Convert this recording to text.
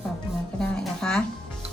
ปรับมาก็ได้นะคะ